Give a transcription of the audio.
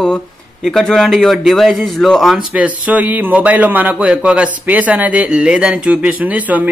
ఇక్కడ చూడండి, your device is low on space. So ఈ మొబైల్లో మనకు ఎక్కువగా స్పేస్ అనేది లేదని చూపిస్తుంది. సో.